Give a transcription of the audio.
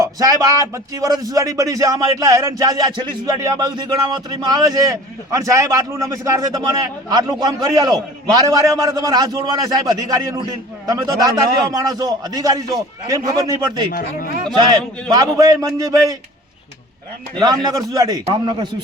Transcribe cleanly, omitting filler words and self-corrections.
સાહેબ, આ 25 વર્ષ સોસાયટી બની છે, આમાં એટલા હેરાન છે. આજે આ છેલ્લી સોસાયટી આ બાજુથી ગણાવતરીમાં આવે છે. અને સાહેબ, આટલું નમસ્કાર છે તમને, આટલું કામ કરી આલો. વારે વારે અમારે તમારે હાથ જોડવાના સાહેબ, અધિકારીઓનું ઉઠીને. તમે તો દાતા જેવા માણસો, અધિકારી છો, કેમ ખબર નહીં પડતી સાહેબ? બાબુભાઈ મનજીભાઈ, રામનગર સોસાયટી. રામનગર.